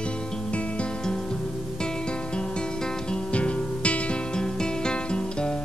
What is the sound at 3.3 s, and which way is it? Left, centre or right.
Music, left.